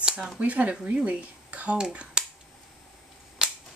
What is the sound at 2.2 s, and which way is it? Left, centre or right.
Scissors, centre.